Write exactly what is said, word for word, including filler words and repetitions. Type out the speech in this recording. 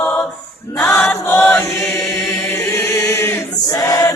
На твоїм.